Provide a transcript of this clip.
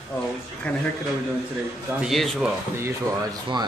Oh, what kind of haircut are we doing today? The usual, the usual. I just want